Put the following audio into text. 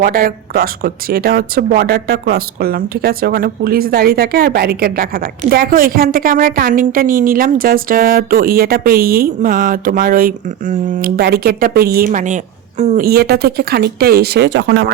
Border cross করছি, এটা হচ্ছে বর্ডারটা ক্রস করলাম, ঠিক আছে। ওখানে পুলিশ দাঁড়িয়ে থাকে আর ব্যারিকেড রাখা থাকে। দেখো এখান থেকে আমরা টার্নিংটা নিয়ে নিলাম, জাস্ট তো ইয়েটা পেরিয়েই, তোমার ওই ব্যারিকেডটা পেরিয়েই, মানে ইয়েটা থেকে খানিকটা এসে যখন আমরা